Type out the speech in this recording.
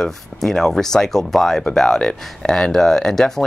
You know, recycled vibe about it, and definitely.